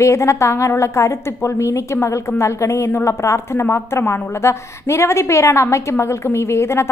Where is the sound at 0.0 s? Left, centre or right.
Left.